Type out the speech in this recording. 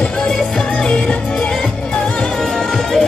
우리 사이답게.